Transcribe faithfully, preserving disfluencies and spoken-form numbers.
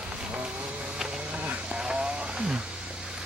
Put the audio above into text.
うん。